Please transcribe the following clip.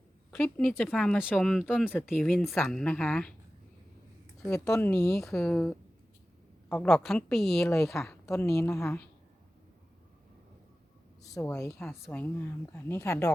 คลิปนี้จะพามาชมต้นเศรษฐีวินสันนะคะ คือต้นนี้คือ ออกดอกทั้งปีเลยค่ะ ต้นนี้นะคะ สวยค่ะ สวยงามค่ะ นี่ค่ะดอก